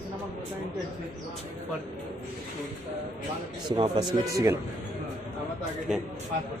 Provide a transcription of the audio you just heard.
सिगाङाव बास मिथिसिगोन। दे।